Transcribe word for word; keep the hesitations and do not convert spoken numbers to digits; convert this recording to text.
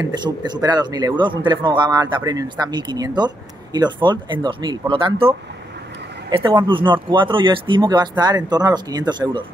Te, te supera los mil euros, un teléfono gama alta premium está en mil quinientos y los Fold en dos mil. Por lo tanto, este OnePlus Nord cuatro yo estimo que va a estar en torno a los quinientos euros.